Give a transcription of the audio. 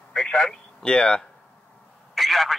Make sense? Yeah. Exactly.